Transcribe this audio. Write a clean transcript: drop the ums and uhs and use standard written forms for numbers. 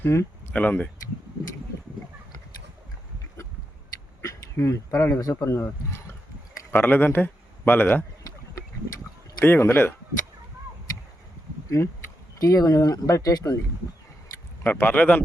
ఎలా ఉంది? పర్వాలేదు, సూపర్ ఉంది. పర్లేదంటే బాగాలేదా? తీయగా ఉందా లేదా? తీయగా కొంచెం భలే టేస్ట్ ఉంది. మరి పర్లేదంటే.